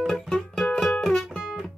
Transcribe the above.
(no speech)